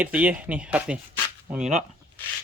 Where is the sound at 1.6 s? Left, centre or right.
Right.